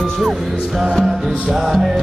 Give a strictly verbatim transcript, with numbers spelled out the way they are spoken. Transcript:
Raise my desire.